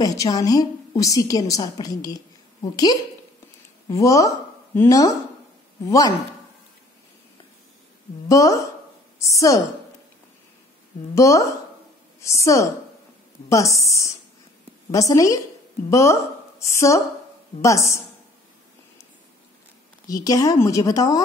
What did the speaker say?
पहचान है उसी के अनुसार पढ़ेंगे। ओके, व न वन, ब स, ब स बस, बस नहीं, ब स बस। ये क्या है मुझे बताओ।